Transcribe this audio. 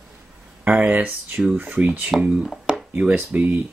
RS-232 USB.